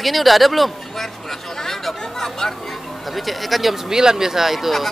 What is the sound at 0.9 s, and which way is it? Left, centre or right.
Speech, centre.